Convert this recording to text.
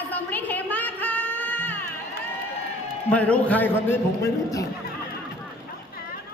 สมฤทธิ์เหมาค่ะ ไม่รู้ใครคนนี้ผมไม่รู้จัก